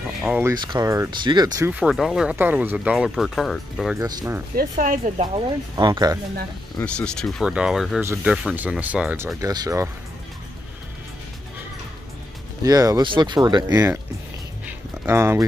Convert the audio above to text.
All these cards. You get 2 for $1? I thought it was $1 per card, but I guess not. This side's $1. Okay. And then that. This is 2 for $1. There's a difference in the sides, I guess, y'all. Yeah, let's look for the ant. We